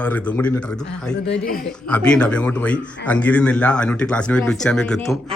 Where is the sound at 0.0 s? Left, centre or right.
Centre.